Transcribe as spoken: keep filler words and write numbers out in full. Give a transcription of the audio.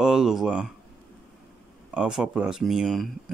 All over alpha plus mu.